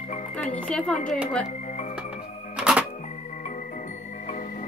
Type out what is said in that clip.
那你先放这一回。